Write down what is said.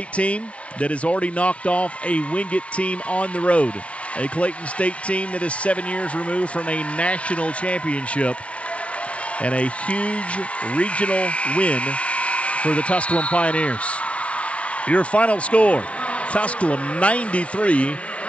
Team that has already knocked off a Wingate team on the road. A Clayton State team that is 7 years removed from a national championship, and a huge regional win for the Tusculum Pioneers. Your final score, Tusculum 93,